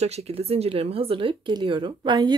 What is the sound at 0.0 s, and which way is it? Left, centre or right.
Speech, right.